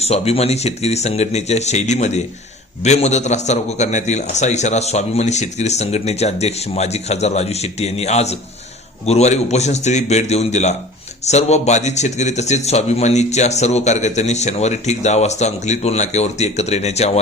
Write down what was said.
स्वाभिमानी शेतकरी संघटनेच्या शैलीमध्ये बेमुदत रास्ता रोको करण्यात येईल, असा इशारा स्वाभिमानी शेतकरी संघटनेचे अध्यक्ष माजी खासदार राजू शेट्टी यांनी आज गुरुवारी उपोषणस्थळी भेट देऊन दिला. सर्व बाधित शेतकरी तसेच स्वाभिमानीच्या सर्व कार्यकर्त्यांनी शनिवारी ठीक 10 वाजता अंकली टोल नाक्यावरती एकत्र येण्याचे आवाहन.